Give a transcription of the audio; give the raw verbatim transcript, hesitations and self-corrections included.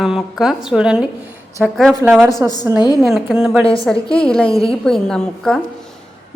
మొక్క చూడండి, చక్కగా ఫ్లవర్స్ వస్తున్నాయి. నేను కింద పడేసరికి ఇలా ఇరిగిపోయింది ఆ మొక్క.